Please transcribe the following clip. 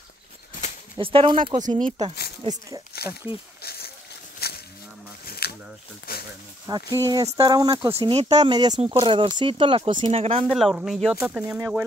Esta era una cocinita. Aquí. Nada más que chulada está el terreno. Aquí esta era una cocinita, medias un corredorcito, la cocina grande, la hornillota tenía mi abuela.